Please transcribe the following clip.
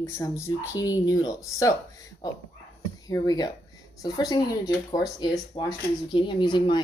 Some zucchini noodles. So, here we go. So the first thing I'm going to do, of course, is wash my zucchini. I'm using my